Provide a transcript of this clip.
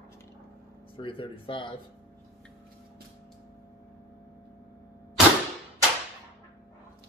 335.